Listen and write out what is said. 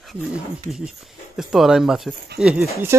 यस्तो हरामी भएको छ। ए।